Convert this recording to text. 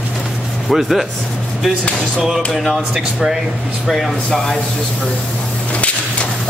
What is this? This is just a little bit of non-stick spray. You spray it on the sides just for.